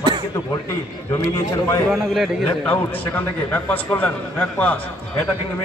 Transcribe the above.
কিন্তু বলটি জমিয়ে নিয়েছেন পায়ে, লেফট আউট, সেখান থেকে ব্যাক পাস করলেন, back pass attacking.